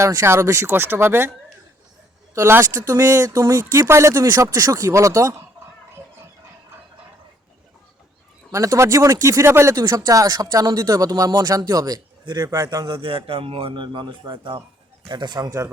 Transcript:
কারণ সে আরো বেশি কষ্ট পাবে। তো লাস্ট তুমি তুমি কি পাইলে তুমি সবচেয়ে সুখী বলো তো? মানে তোমার জীবনে কি ফিরে পাইলে তুমি সবচেয়ে সবচেয়ে আনন্দিত হবে, তোমার মন শান্তি হবে? ফিরে পাইতাম যদি একটা মনের মানুষ পাইতাম, একটা সংসার।